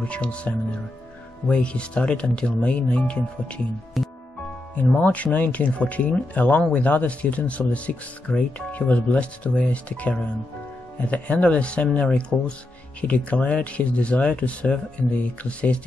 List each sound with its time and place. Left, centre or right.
0.0 s speech: centre
4.0 s music: centre
4.7 s speech: left